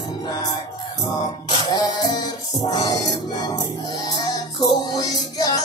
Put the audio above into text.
I come half stepping, 'cause we got.